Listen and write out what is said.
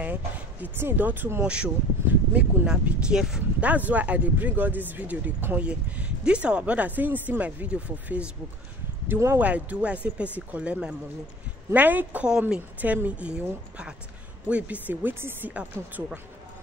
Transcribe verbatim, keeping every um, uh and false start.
Eh, the thing don too much o, make una be careful. That's why I dey bring all this video dey come here. This our brother say him see my video for Facebook, the one wey I do wey I say person collect my money. Na him call me, tell me him own part wey be say wetin see happen to am.